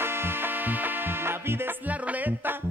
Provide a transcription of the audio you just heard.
La vida es la ruleta.